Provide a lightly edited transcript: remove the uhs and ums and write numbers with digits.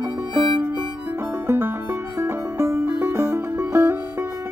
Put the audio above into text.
(no speech)